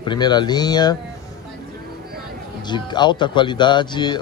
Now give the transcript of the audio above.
Primeira linha, de alta qualidade.